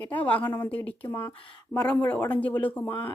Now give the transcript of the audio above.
கேட்டால் வாகனம் வந்து இடிக்குமா, மரம் உடஞ்சி விழுகுமா?